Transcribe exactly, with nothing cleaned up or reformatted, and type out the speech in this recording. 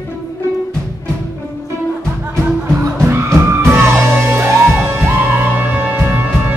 (no speech)